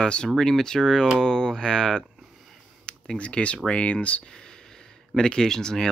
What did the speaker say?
Some reading material, hat, things in case it rains, medications,